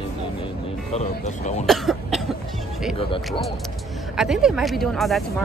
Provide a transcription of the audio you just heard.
And cut up. That's what I want to do. Got that corona. I think they might be doing all that tomorrow.